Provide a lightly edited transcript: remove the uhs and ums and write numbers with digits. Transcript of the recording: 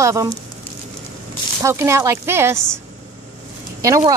Of them poking out like this in a row.